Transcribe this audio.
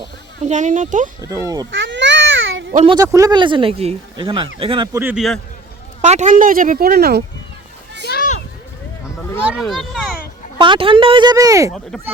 জানি না তো। এটা ওর। ওর মোজা খুলে ফেলেছে নাকি? এখানে এখানে পরিয়ে দিয়ে। পা ঠান্ডা হয়ে যাবে, পরে নাও। ঠান্ডা লেগে যাবে। পা ঠান্ডা হয়ে যাবে। এটা।